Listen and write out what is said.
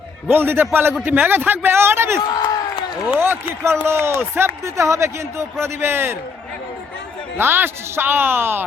গোল দিতে পারলে গুটি মেঘে থাকবে। ওটা মিস। ও কি করলো, সেভ দিতে হবে কিন্তু প্রদীপের। Last shot.